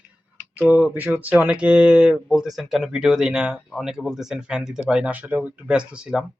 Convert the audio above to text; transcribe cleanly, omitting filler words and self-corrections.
তো বিষয় হচ্ছে অনেকে বলতেছেন কেন ভিডিও দেই না, অনেকে বলতেছেন ফ্যান দিতে পারি না। আসলেও একটু ব্যস্ত ছিলাম।